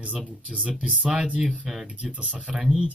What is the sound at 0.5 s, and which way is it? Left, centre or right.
Speech, right.